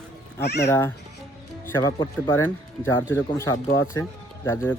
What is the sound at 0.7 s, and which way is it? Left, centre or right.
Speech, centre.